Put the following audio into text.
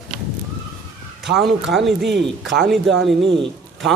తాను కానిది కాని దానిని.